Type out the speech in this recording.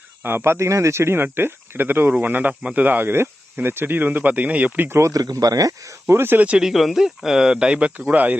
பார்த்தீங்கன்னா இந்த செடி நட்டு கிட்டத்தட்ட ஒரு 1.5 மந்த்து தான் ஆகுது. இந்த செடியில் வந்து பார்த்தீங்கன்னா எப்படி க்ரோத் இருக்குன்னு பாருங்கள். ஒரு சில செடிகள் வந்து டைபேக் கூட ஆயிருக்கு.